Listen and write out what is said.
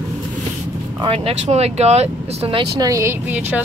Alright, next one I got is the 1998 VHS.